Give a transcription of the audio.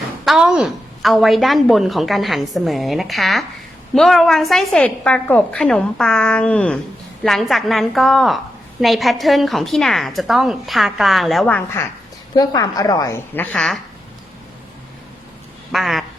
ต้องเอาไว้ด้านบนของการหั่นเสมอนะคะ เมื่อเราวางไส้เสร็จประกบขนมปัง หลังจากนั้นก็ใน pattern ของพี่หนาจะต้องทากลางแล้ววางผักเพื่อความอร่อยนะคะ ปาด